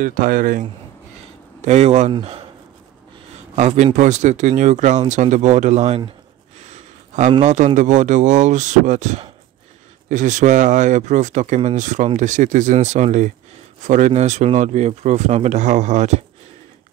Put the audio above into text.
Tiring. Day one. I've been posted to new grounds on the borderline. I'm not on the border walls, but this is where I approve documents from the citizens only. Foreigners will not be approved no matter how hard.